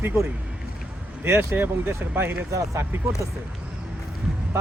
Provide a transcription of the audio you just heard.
করি, দেশে এবং দেশের বাইরে যারা চাকরি করতেছে।